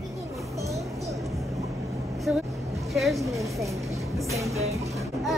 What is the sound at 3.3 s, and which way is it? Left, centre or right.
Speech, centre.